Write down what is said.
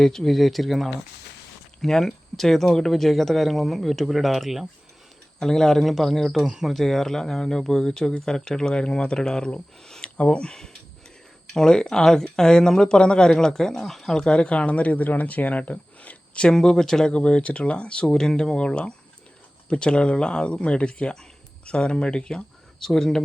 വിജയിച്ചിരിക്കുന്നതാണ്. ഞാൻ ചെയ്ത് നോക്കിയിട്ട് വിജയിക്കാത്ത കാര്യങ്ങളൊന്നും യൂട്യൂബിൽ ഇടാറില്ല, അല്ലെങ്കിൽ ആരെങ്കിലും പറഞ്ഞു കേട്ടോ ഒന്നും ചെയ്യാറില്ല. ഞാൻ ഉപയോഗിച്ച് നോക്കി കറക്റ്റായിട്ടുള്ള കാര്യങ്ങൾ മാത്രമേ ഇടാറുള്ളൂ. അപ്പോൾ നമ്മൾ പറയുന്ന കാര്യങ്ങളൊക്കെ ആൾക്കാർ കാണുന്ന രീതിയിൽ വേണം ചെയ്യാനായിട്ട്. ചെമ്പ് പിച്ചളയൊക്കെ ഉപയോഗിച്ചിട്ടുള്ള സൂര്യന്റെ മുഖമുള്ള പിച്ചളകളുള്ള അത് മേടിക്കുക, സാധനം മേടിക്കുക, സൂര്യന്റെ.